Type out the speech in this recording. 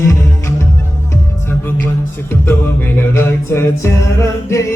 ถ้าบางวันฉันทำตัวไม่น่ารักเธอจะรักได้